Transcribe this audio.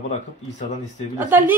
Bırakıp İsa'dan isteyebilirsiniz.